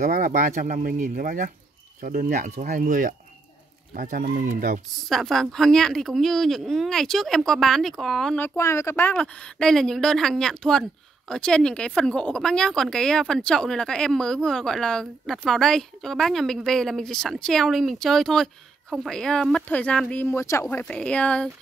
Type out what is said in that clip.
Các bác là 350.000 các bác nhá. Cho đơn nhạn số 20 ạ. 350.000 đồng. Dạ vâng, hoàng nhạn thì cũng như những ngày trước em có bán thì có nói qua với các bác là đây là những đơn hàng nhạn thuần ở trên những cái phần gỗ các bác nhá. Còn cái phần chậu này là các em mới vừa gọi là đặt vào đây cho các bác nhà mình về là mình chỉ sẵn treo lên mình chơi thôi, không phải mất thời gian đi mua chậu hay phải.